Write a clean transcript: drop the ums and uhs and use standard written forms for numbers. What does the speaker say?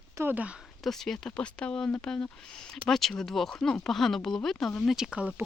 То да, то Свята поставила, напевно. Бачили двох. Ну, погано було видно, але вони тікали по.